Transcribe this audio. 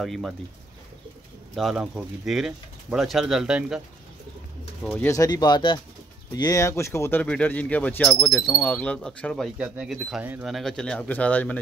आ गई मादी लाल आंखों की, देख रहे हैं, बड़ा अच्छा रिजल्ट है इनका। तो ये सारी बात है। तो ये हैं कुछ कबूतर ब्रीडर जिनके बच्चे आपको देता हूँ। अगला अक्सर भाई कहते हैं कि दिखाएं, तो मैंने कहा चलें आपके साथ आज मैंने।